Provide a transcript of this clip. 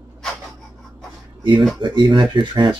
Even if you're